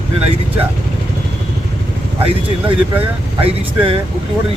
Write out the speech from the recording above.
నేను 5 ఇచ్చా, 5 ఇచ్చా, ఇందాక చెప్పాగా. 5 ఇస్తే ఒకటి కూడా.